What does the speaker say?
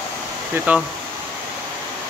Ito.